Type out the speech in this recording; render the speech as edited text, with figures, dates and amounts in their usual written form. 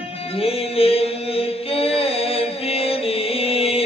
للكافرين.